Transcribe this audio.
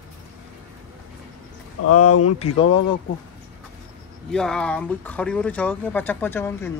아, 오늘 비가 와갖고. 이야, 뭐 카리오로 저게 반짝반짝한 게.